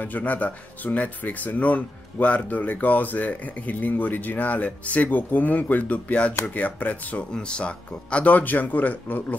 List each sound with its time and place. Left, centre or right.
0.0 s speech: left
7.3 s speech: centre